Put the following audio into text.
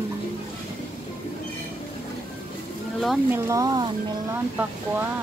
Melon, melon, melon, pakwan.